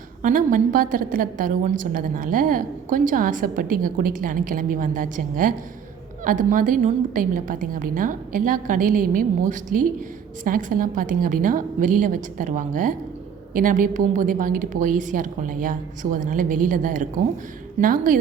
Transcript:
ஆனால் மண் பாத்திரத்தில் தருவோன்னு சொன்னதுனால கொஞ்சம் ஆசைப்பட்டு இங்கே குடிக்கலான்னு கிளம்பி வந்தாச்சுங்க. அது மாதிரி நோன்பு டைமில் பார்த்திங்க அப்படின்னா எல்லா கடையிலையுமே மோஸ்ட்லி ஸ்நாக்ஸ் எல்லாம் பார்த்திங்க அப்படின்னா வெளியில் வச்சு தருவாங்க. ஏன்னா அப்படியே போகும்போதே வாங்கிட்டு போக ஈஸியாக இருக்கும் இல்லையா? ஸோ அதனால் வெளியில் தான் இருக்கும். நாங்கள்.